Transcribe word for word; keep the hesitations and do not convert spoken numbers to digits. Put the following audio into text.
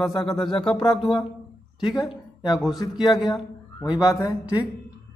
भाषा का दर्जा कब प्राप्त हुआ, ठीक है, या घोषित किया गया, वही बात है, ठीक।